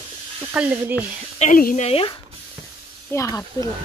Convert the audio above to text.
نقلب ليه عليه هنايا يا ربي.